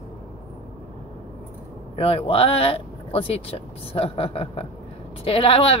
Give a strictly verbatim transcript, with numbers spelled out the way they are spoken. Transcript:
You're like, what? Let's eat chips. Dude, I don't have